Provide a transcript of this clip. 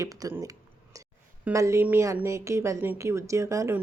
లేపుతుంది. మళ్ళీ మీ అన్నయ్యకి వదినకి ఉద్యోగాలు.